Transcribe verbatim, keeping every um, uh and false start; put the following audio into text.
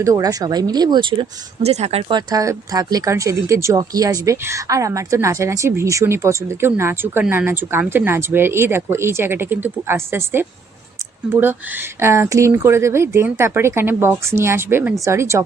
তো ওরা সবাই মিলেই বলছিলো যে থাকার কথা থাকলে, কারণ সেদিনকে জকি আসবে। আর আমার তো নাচানাচি ভীষণই পছন্দ, কেউ নাচুক আর না নাচুক আমি তো নাচবো। আর এই দেখো, এই জায়গাটা কিন্তু আস্তে আস্তে পুরো ক্লিন করে দেবে। দেন তারপরে এখানে বক্স নিয়ে আসবে, মানে সরি।